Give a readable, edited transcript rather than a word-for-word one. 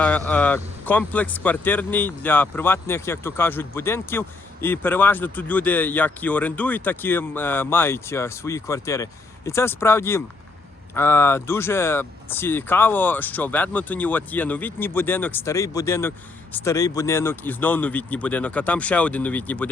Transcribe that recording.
Комплекс квартирний для приватних, як то кажуть, будинків. І переважно тут люди як і орендують, так і мають свої квартири. І це справді дуже цікаво, що в Едмонтоні от є новітній будинок, старий будинок, старий будинок і знов новітній будинок, а там ще один новітній будинок.